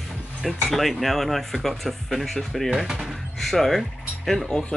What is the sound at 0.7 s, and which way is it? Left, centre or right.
Speech, centre.